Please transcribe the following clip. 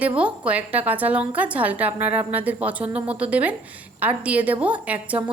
দেব কয়েকটা কাঁচা লঙ্কা, ঝালটা আপনারা আপনাদের পছন্দ মতো দেবেন। আর দিয়ে দেব 1 চামচ।